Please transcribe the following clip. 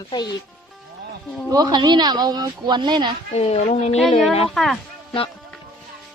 ใส่อีก โอ้ขันมีน้ำเอามากวนเลยนะ เออ ลงในนี้เลยนะ ค่ะ เนาะ